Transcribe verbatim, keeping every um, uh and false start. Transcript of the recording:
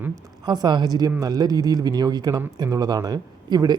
ആ സാഹചര്യം നല്ല രീതിയിൽ വിനിയോഗിക്കണം എന്നുള്ളതാണ് ഇവിടെ.